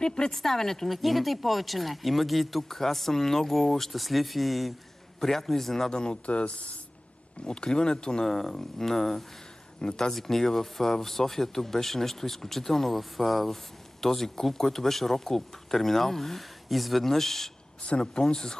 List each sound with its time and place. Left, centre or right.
0.0 s speech: centre
0.4 s speech: centre
5.9 s speech: left
6.2 s speech: left
7.4 s speech: left
8.3 s speech: centre
17.8 s speech: left